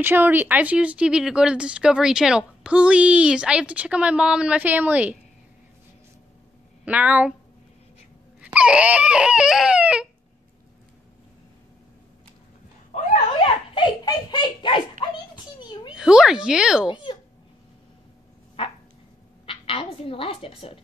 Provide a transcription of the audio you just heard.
Channel. I have to use the TV to go to the Discovery Channel. Please, I have to check on my mom and my family. Now. Oh yeah, oh yeah. Hey, hey, hey, guys, I need the TV. Who are you? I was in the last episode.